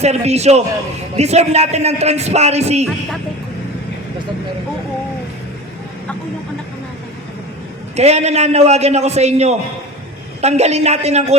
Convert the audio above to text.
Serbisyo. Deserve natin ng transparency. Tatay ko. Oo. Ako yung anak ng nanay ko talaga. Kaya nananawagan ako sa inyo. Tanggalin natin ang